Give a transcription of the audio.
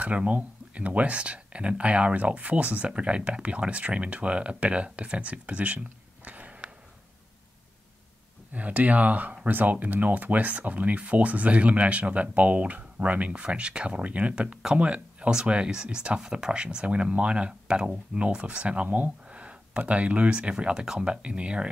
Clermont in the west, and an AR result forces that brigade back behind a stream into a better defensive position. Our DR result in the northwest of Ligny forces the elimination of that bold roaming French cavalry unit, but combat elsewhere is tough for the Prussians. They win a minor battle north of Saint-Amand, but they lose every other combat in the area.